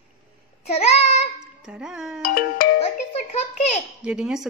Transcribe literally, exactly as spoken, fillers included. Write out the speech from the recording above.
Ta-da! Tada! Look, it's a cupcake. Jadinya.